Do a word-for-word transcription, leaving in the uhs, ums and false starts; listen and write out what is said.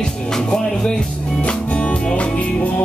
Quite evasive. No, he won't.